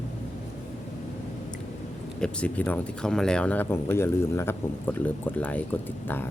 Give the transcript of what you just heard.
FC พี่น้องที่เข้ามาแล้วนะครับผมก็อย่าลืมนะครับผมกด love กดไลค์กดติดตาม